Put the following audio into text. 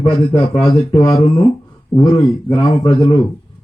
బాధిత ప్రాజెక్టు వారును ఊరి గ్రామ ప్రజలు.